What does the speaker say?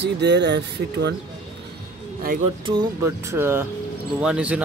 See there, I fit one. I got two, but the one is in